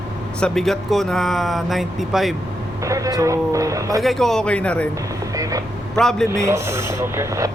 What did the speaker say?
Sa bigat ko na 95. So, palagay ko okay na rin. Problem is,